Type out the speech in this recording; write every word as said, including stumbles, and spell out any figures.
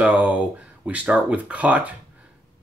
So we start with cut.